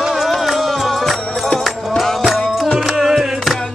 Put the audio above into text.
আমায় করে।